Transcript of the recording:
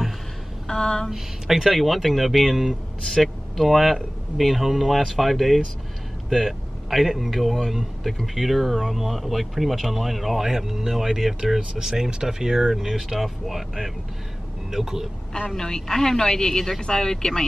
I can tell you one thing though, being sick, being home the last 5 days, that I didn't go on the computer or online, like pretty much online at all. I have no idea if there's the same stuff here, new stuff, what. I have no clue. I have no idea either, because I would get my